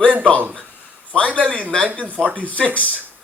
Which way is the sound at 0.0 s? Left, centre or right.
Left.